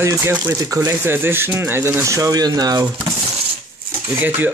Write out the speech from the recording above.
What you get with the collector edition, I'm gonna show you now. You get your